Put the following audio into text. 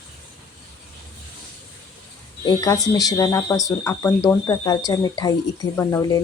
एकाच मिश्रणापासून आपण दोन प्रकारच्या मिठाई इथे बनवलेल्या.